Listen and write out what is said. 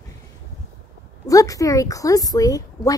Look very closely, what